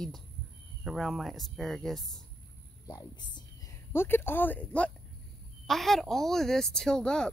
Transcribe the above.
Around my asparagus. Yikes. Look at all, look, I had all of this tilled up.